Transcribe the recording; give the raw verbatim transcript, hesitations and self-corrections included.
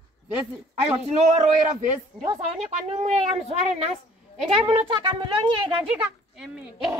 Vhesi, aiwa, tinovarovera vhesi. Ndozaonekwa nomweya muzuva renhasi. Endai munotsvaka milonyeni, andika. Amen.